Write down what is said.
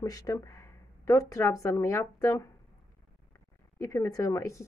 Yapmıştım. 4 trabzanımı yaptım. İpimi tığıma 2